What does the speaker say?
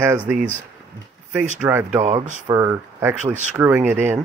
Has these Facedrive dogs for actually screwing it in.